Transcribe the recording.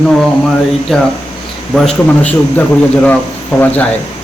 আমার এইটা বয়স্ক মানুষের উদ্ধার করিয়া যারা পাওয়া যায়।